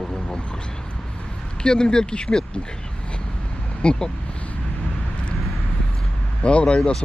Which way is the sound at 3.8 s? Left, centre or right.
Left.